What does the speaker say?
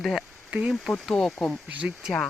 Тим потоком життя.